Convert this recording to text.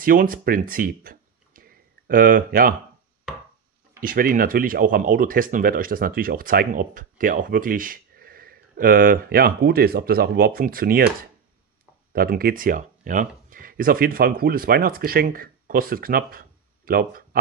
Funktionsprinzip. Ja, ich werde ihn natürlich auch am Auto testen und werde euch das natürlich auch zeigen, ob der auch wirklich ja, gut ist, ob das auch überhaupt funktioniert. Darum geht's ja, ja. Ist auf jeden Fall ein cooles Weihnachtsgeschenk, kostet knapp, ich glaube,